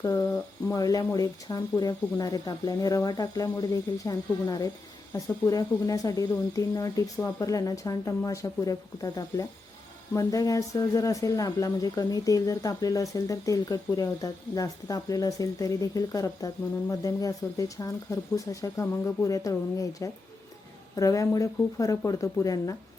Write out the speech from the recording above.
मळल्यामुळे छान पुऱ्या फुगणार आहेत आपल्या आणि रवा टाकल्यामुळे देखील छान फुगणार आहेत. असं पुऱ्या फुगण्यासाठी 2-3 टिप्स वापरल्या ना छान टम्म अशा पुऱ्या फुगतात आपल्या. मंद गॅस जर असेल ना आपला, म्हणजे कमी तेल जर तापलेलं असेल तर तेलकट पुऱ्या होतात, जास्त तापलेलं असेल तरी देखील करपतात. म्हणून मध्यम गॅसवर ते छान खरपूस अशा खमंग पुऱ्या तळून घ्यायच्या. रव्यामुळे खूप फरक पडतो पुऱ्यांना.